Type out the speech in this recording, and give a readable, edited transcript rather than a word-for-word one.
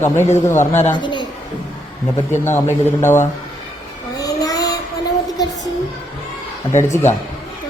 Complaint ചെയ്തിരിക്കുന്നു പറഞ്ഞാരാ? എന്നെ പറ്റി എന്നാ കംപ്ലൈന്റ് ചെയ്തിട്ടുണ്ടാവുക? ഞാൻ ഓനെ കടിച്ചു. എന്നിട്ട് അടിച്ചിക്കാ?